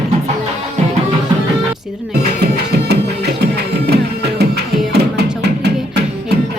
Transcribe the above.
ಎಲ್ಲ ಡೆಕೋರೇಷನ್ ಮಾಡಿಸಿದ್ರು. ನನಗೆ ಡೆಕೋರೇಷನ್ ತುಂಬ ಇಷ್ಟ ಆಯಿತು. ನಾನು ಚೌಟ್ರಿಗೆ ಹೆಂಗೆ.